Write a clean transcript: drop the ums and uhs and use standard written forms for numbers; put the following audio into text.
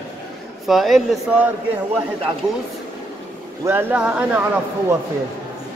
فايه اللي صار؟ جه واحد عجوز وقال لها أنا اعرف هو فين.